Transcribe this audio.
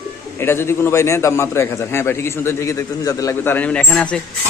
এটা যদি কোনো ভাই নেয় দাম মাত্র 1000। হ্যাঁ ভাই, ঠিকই শুনতেন, ঠিকই দেখতেছেন, যাদের লাগবে তারা নেবেন। এখানে আছে।